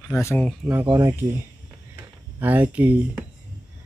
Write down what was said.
Langsung nang kono iki. Nah, iki.